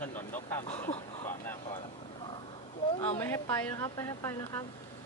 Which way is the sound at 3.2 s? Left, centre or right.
Centre.